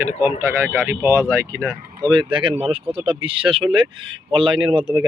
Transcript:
এখানে কম টাকায় গাড়ি পাওয়া যায় কিনা। তবে দেখেন মানুষ কতটা বিশ্বাস হলে অনলাইনের মাধ্যমে।